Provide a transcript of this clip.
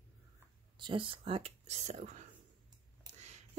Just like so.